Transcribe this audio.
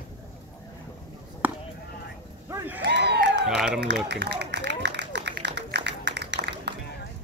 Got him looking.